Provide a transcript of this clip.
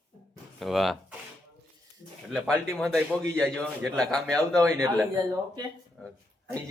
વાહ, એટલે પાલટીમાં હતા પોગી જાજો, જેટલા કામે આવતા હોય ને એટલા. આવી જાજો, ઓકે.